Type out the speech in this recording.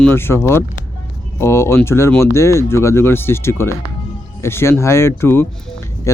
শহর ও অঞ্চলের মধ্যে যোগাযোগের সৃষ্টি করে। এশিয়ান হাইওয়ে 2 এর।